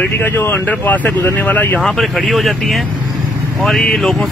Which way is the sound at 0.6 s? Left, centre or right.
Left.